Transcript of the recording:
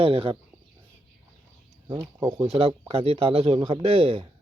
นะครับ เนาะ ขอบคุณสำหรับการติดตามรับชมนะครับเด้อ